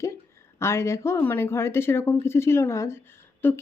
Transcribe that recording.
আর দেখো মানে ঘরেতে সেরকম কিছু ছিল না আজ, তো।